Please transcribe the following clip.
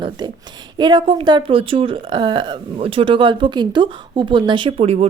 এরকম তার প্রচুর ছোট গল্প কিন্তু উপন্যাসে পরিবর্তিত।